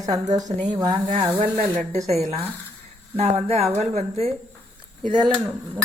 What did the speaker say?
சந்தோஷினி. வாங்க அவலில் லட்டு செய்யலாம். நான் வந்து அவல் வந்து இதெல்லாம்.